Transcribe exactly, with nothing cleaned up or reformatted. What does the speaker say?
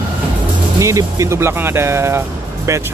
Ini di pintu belakang ada badge.